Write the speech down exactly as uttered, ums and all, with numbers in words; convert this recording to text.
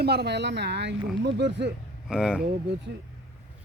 மரம் எல்லாமே இங்கே இன்னும் பெருசு, இவ்வளோ பெருசு.